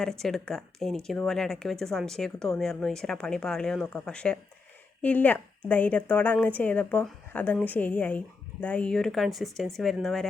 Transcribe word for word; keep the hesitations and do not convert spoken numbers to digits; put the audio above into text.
അരച്ചെടുക്കുക. എനിക്കിതുപോലെ ഇടയ്ക്ക് വെച്ച് സംശയമൊക്കെ തോന്നിയായിരുന്നു, ഈശ്വര പണി പാളിയോ നോക്കാം. പക്ഷേ ഇല്ല, ധൈര്യത്തോടെ അങ്ങ് ചെയ്തപ്പോൾ അതങ്ങ് ശരിയായി. ഇതാ ഈ ഒരു കൺസിസ്റ്റൻസി വരുന്നവരെ.